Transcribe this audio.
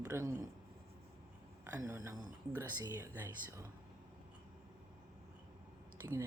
Sobrang ano ng Gracia, guys, oh. Tingnan.